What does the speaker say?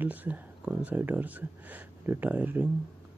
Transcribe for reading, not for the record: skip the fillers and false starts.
Considers retiring.